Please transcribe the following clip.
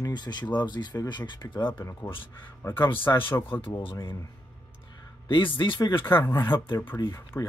Says she loves these figures. She picked it up, and of course, when it comes to Sideshow Collectibles, I mean, these figures kind of run up there pretty